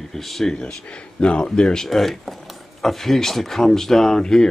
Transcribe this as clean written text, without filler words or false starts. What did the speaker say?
You can see this. Now there's a piece that comes down here.